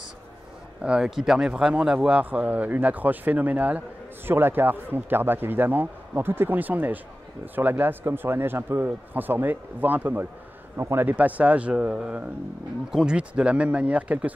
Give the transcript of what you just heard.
Qui permet vraiment d'avoir une accroche phénoménale sur la carre front, carre back évidemment, dans toutes les conditions de neige, sur la glace comme sur la neige un peu transformée, voire un peu molle. Donc on a des passages, une conduite de la même manière, quel que soit